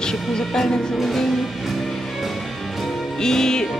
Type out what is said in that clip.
Музыкальных заведений. И